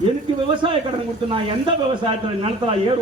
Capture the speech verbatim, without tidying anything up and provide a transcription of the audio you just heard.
எனக்கு விவசாய கடன் கொடுத்து நான் எந்த விவசாயத்துல நிலத்துல ஏறு.